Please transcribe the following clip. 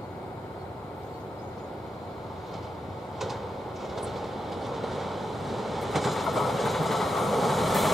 (no speech)